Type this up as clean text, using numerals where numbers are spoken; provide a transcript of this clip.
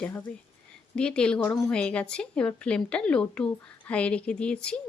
হবে। দিয়ে তেল গরম হয়ে গেছে, এবার ফ্লেমটা low to high রেখে দিয়েছি।